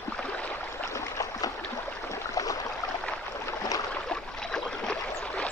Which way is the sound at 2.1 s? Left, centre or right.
Left.